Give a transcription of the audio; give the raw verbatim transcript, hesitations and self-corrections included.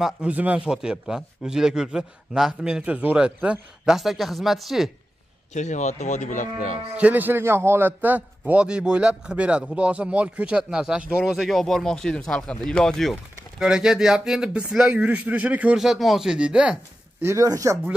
Men o'zim ham sotyapman. O'zinglar ko'ribsiz, narxni menimcha zo'r aytdi. Dastlabki xizmatichi? Kelishilgan holatda vodiy bo'ylab qilib beramiz. Kelishilgan holatda vodiy bo'ylab qilib beradi. Xudo xohlasa mol ko'chat narsa. Shu darvozaga olib bormoqchi edim salqinda, iloji yo'q. Elyor aka deyapti, endi biz sizlarga yurish turishini ko'rsatmoqchi edik-da. Elyor aka.